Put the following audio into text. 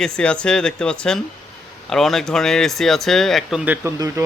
AC আছে দেখতে পাচ্ছেন, আর অনেক ধরনের এসি আছে, 1 ton, 1.5 ton, 2 ton.